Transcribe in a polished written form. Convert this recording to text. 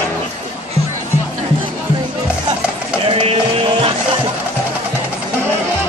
There he is.